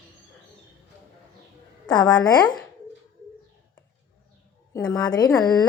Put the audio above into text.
தவால இந்த மாதிரி நல்லா.